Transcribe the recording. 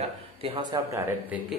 तो यहाँ से आप डायरेक्ट देख के।